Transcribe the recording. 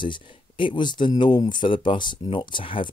It was the norm for the bus not to have